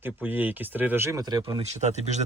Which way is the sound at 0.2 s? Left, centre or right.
Right.